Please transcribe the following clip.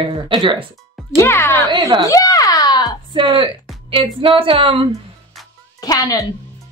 Address. Yeah! Eva. Yeah! So it's not, canon.